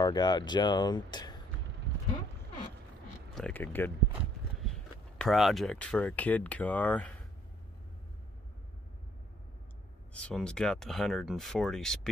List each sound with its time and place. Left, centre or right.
0.0 s speech: centre
3.3 s speech: centre
4.6 s walk: centre
5.2 s speech: centre
10.1 s speech: centre